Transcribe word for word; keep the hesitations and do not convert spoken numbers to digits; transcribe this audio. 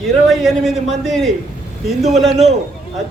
ఇరవై ఎనిమిది మంది హిందువులను.